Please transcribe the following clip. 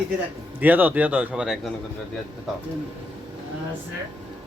দিয়ে দাও, দিয়ে দাও, সবার একজন একজন করে দিয়ে দিতে দাও। আছে।